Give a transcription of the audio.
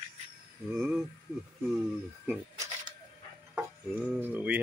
Ooh. Ooh, we